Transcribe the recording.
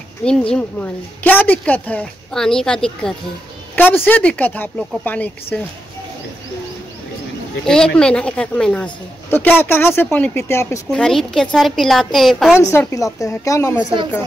रिमझिम कुमारी। क्या दिक्कत है? पानी का दिक्कत है। कब से दिक्कत है आप लोग को पानी से? एक महीना, एक एक महीना से। तो क्या कहाँ से पानी पीते हैं आप स्कूल में? खरीद के सर पिलाते हैं। कौन सर पिलाते हैं? क्या नाम है सर का?